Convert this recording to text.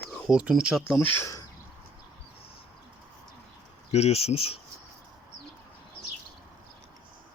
Hortumu çatlamış. Görüyorsunuz.